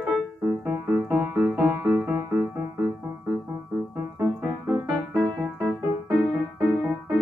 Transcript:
(no speech)